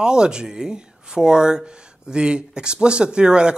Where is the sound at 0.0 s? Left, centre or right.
Centre.